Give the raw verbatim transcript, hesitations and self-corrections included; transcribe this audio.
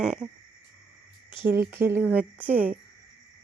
খেলু খেলু হচ্ছে।